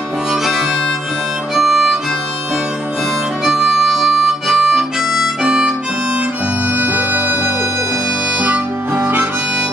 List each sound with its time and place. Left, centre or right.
0.3 s harmonica: centre
1.5 s music: centre
3.4 s harmonica: centre
6.7 s music: right